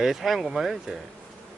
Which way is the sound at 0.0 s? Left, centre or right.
Centre.